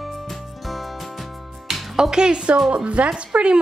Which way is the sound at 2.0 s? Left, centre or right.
Centre.